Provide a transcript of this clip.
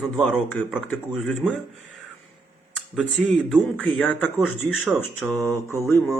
2 роки практикую з людьми. До цієї думки я також дійшов, що коли ми